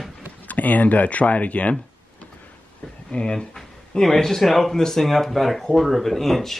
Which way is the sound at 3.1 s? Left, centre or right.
Left.